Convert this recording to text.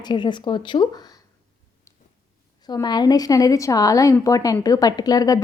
చేసేసుకోవచ్చు. So marination అనేది చాలా ఇంపార్టెంట్. పర్టికులర్గా.